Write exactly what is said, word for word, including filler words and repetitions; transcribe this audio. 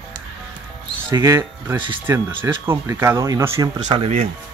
Sigue resistiéndose. Es complicado y no siempre sale bien.